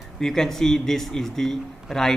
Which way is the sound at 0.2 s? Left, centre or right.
Centre.